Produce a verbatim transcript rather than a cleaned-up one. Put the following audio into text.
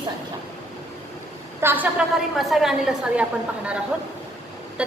संख्या. तर अशा प्रकारे मसावी आणि लसावी आपण पाहणार आहोत. तर.